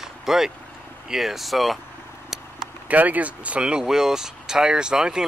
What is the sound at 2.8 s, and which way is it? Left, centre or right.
Speech, right.